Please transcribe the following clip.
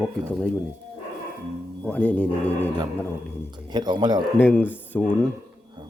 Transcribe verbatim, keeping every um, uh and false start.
หกอยู่ตรงไหนอยู่นี่ โอ้อันนี้นี่นี่นี่นี่มันออกนี่นี่ เฮ็ดออกมาแล้ว หนึ่งศูนย์